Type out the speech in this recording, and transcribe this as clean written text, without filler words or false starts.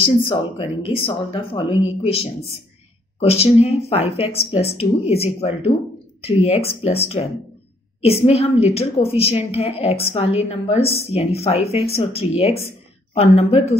Solve करेंगे। Solve the following equations. Question है 5x + 2 = 3x + 12। इसमें हम लिटरल कोफिशिएंट है x वाले नंबर्स यानी 5x और 3x और नंबर।